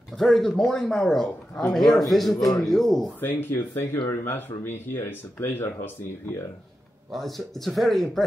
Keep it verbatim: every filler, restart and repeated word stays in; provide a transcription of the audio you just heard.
A very good morning, Mauro. I'm here Good morning, visiting you. Thank you. Thank you very much for being here. It's a pleasure hosting you here. Well, it's a, it's a very impressive.